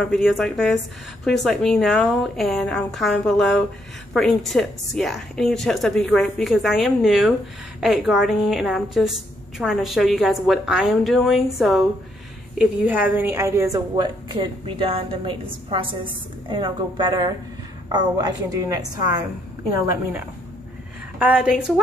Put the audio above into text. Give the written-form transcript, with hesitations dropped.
Videos like this, please let me know, and comment below for any tips. Yeah, any tips that'd be great, because I am new at gardening and I'm just trying to show you guys what I am doing. So if you have any ideas of what could be done to make this process, go better, or what I can do next time, let me know. Thanks for watching.